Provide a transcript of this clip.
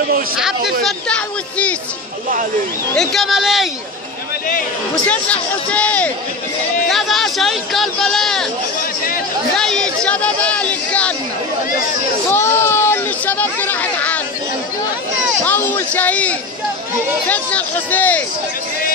عبد الفتاح والسيسي الجمالية وسيدنا الحسين ده بقى شهيد كربلاء، سيد شباب أهل الجنة. كل الشباب دي راحت عنه. أول شهيد سيدنا الحسين.